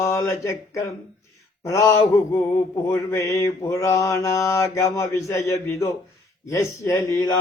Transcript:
చక్రం ప్రాహుః పూర్వే పురాణాగమ విషయ విదో యస్య.